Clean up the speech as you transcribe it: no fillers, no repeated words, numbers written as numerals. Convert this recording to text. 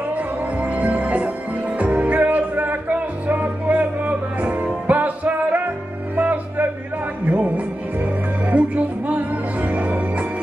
¿Qué otra cosa puedo dar? Pasarán más de 1000 años, muchos más.